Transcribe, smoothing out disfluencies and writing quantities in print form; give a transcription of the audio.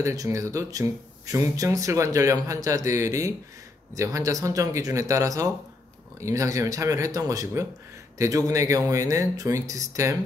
중에서도 중증 슬관절염 환자들이 이제 환자 선정 기준에 따라서 임상시험에 참여를 했던 것이고요. 대조군의 경우에는 조인트 스템.